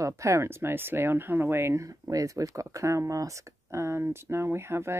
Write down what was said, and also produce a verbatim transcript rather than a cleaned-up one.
Well, parents mostly on Halloween with, we've got a clown mask and now we have a